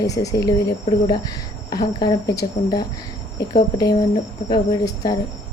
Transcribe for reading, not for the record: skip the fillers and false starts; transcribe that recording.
స్త్రీలు వీళ్ళు ఎప్పుడు కూడా అహంకారం పెంచకుండా ఎక్కువ ప్రేమను పక్కకు పెడుస్తారు.